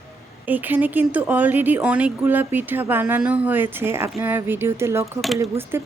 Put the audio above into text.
এখানে কিন্তু অলরেডি অনেকগুলা পিঠা বানানো হয়েছে, আপনারা ভিডিওতে লক্ষ্য করলে বুঝতে।